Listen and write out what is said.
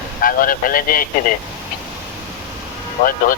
সাগরে ফেলে দিয়ে এসেছি রে। ওই।